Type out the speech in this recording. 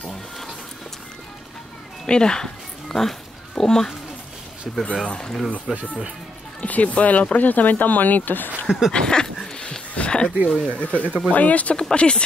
Mira, acá, Puma. Sí, pero mira los precios, pues. Sí, pues los precios también están bonitos. Ah, tío, mira, esta puede ser. Oye, ¿esto qué parece?